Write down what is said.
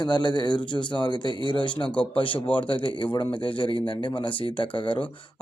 అయితే ఎదురు చూస్తున్న వారికి అయితే ఈ రోజున గొప్ప శుభవార్త అయితే ఇవ్వడం అయితే జరిగిందండి మన సీతక్క గారు.